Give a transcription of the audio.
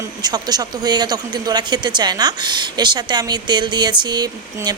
শক্ত শক্ত হয়ে গেলে তখন কিন্তু ওরা খেতে চায় না। এর সাথে আমি তেল দিয়েছি।